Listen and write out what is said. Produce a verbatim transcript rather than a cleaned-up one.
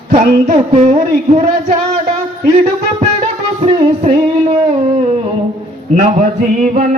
Kandukuri Gurajada ఇడుగు పెడుగు Shri శ్రీలు నవజీవన.